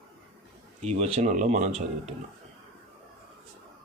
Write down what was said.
ఈ వచనంలో మనం చదువుతున్నాం.